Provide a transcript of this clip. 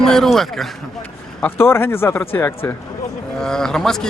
Рулетка. А хто організатор цієї акції? Громадський.